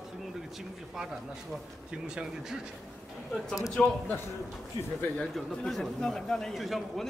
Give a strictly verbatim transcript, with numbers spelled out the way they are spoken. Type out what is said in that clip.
提供这个经济发展呢，是吧？提供相应的支持。呃，怎么教那是具体在研究，那不是我们。就像国内。